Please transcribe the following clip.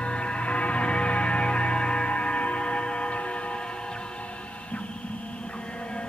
(no speech)